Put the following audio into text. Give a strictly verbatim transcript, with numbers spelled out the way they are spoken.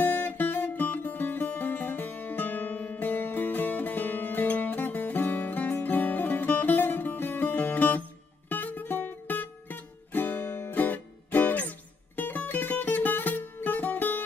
(no speech)